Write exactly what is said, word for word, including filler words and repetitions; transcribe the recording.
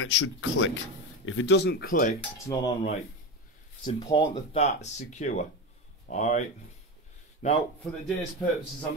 It should click. If it doesn't click, it's not on right. It's important that that is secure. All right. Now, for the day's purposes, I'm